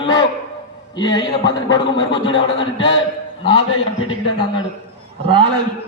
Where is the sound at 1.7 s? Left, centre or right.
Left.